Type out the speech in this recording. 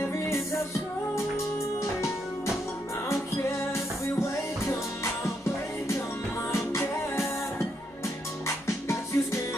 Every inch I show you. I don't care if we wake 'em up, yeah. Got you screaming.